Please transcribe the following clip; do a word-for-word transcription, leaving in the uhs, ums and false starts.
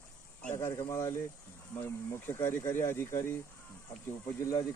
त्या कार्यक्रमाला आले. मग मुख्य कार्यकारी अधिकारी, आमचे उपजिल्हाधिकारी.